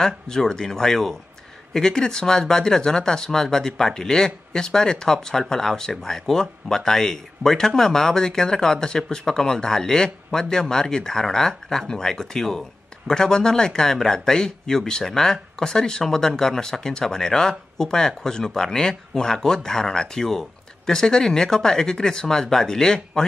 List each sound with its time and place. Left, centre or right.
0.0 s speech: centre